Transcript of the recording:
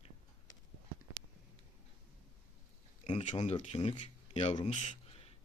13-14 günlük yavrumuz.